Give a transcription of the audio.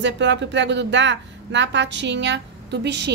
É próprio pra grudar na patinha do bichinho.